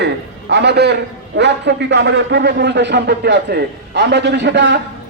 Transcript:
আমাদের ওয়াকফকৃত আমাদের পূর্বপুরুষদের সম্পত্তি আছে, আমরা যদি সেটা